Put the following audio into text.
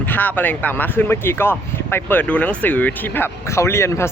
ภาพอะไรต่างๆมากขึ้นเมื่อกี้ก็ไปเปิดดูหนังสือที่แบบเขาเรียนภา